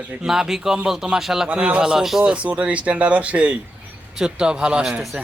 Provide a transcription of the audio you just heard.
নাভি কম্বল তো মাশাআল্লাহ খুবই ভালো আসছে। ছোটের স্ট্যান্ডার্ডও সেই, চুটটাও ভালো আসতেছে।